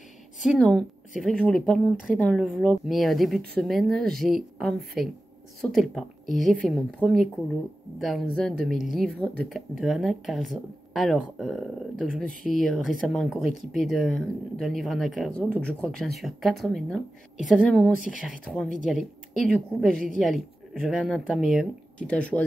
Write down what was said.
Sinon, c'est vrai que je ne voulais pas montrer dans le vlog, mais début de semaine, j'ai enfin sauté le pas. Et j'ai fait mon premier colo dans un de mes livres de Hanna Karlzon. Alors, donc je me suis récemment encore équipée d'un livre Anna Karlzon, donc je crois que j'en suis à 4 maintenant. Et ça faisait un moment aussi que j'avais trop envie d'y aller. Et du coup, ben, j'ai dit, allez, je vais en entamer un, quitte à choisir.